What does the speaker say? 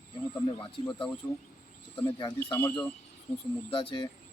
એ હું તમને વાંચી બતાવું છું, તો તમે ધ્યાનથી સાંભળજો શું શું મુદ્દા છે.